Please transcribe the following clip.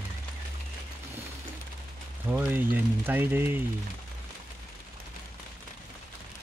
Thôi về miền Tây đi.